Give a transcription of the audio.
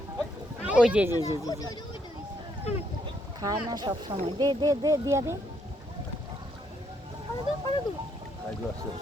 ওই যে যে যে যে যে। খায় না সব সময়। দে দে দে, দিয়া দে।